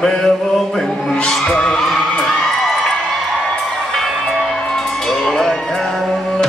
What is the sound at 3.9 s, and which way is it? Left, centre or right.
Music, centre.